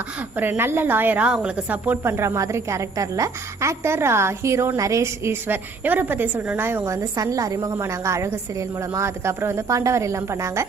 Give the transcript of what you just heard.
ஒரு நல்ல லாயராக அவங்களுக்கு சப்போர்ட் பண்ணுற மாதிரி கேரக்டரில் ஆக்டர் ஹீரோ நரேஷ் ஈஸ்வர். இவரை பற்றி சொல்லணும்னா இவங்க வந்து சன்ல அறிமுகமானாங்க அழகு சீரியல் மூலமாக. அதுக்கப்புறம் வந்து பாண்டவர் இல்லம் பண்ணாங்க.